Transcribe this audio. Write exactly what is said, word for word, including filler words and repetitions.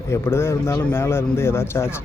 எப்படி தான் இருந்தாலும் மேலே இருந்து ஏதாச்சும் ஆச்சு.